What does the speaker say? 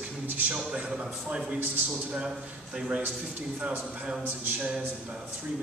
Community shop. They had about 5 weeks to sort it out. They raised £15,000 in shares in about 3 weeks.